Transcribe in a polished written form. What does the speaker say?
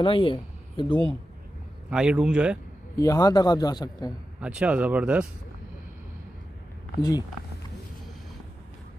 ना ये डूम, हाँ ये डूम जो है, यहाँ तक आप जा सकते हैं। अच्छा ज़बरदस्त जी।